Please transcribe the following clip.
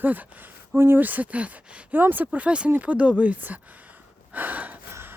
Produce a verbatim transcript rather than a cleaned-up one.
Університет, і вам ця професія не подобається.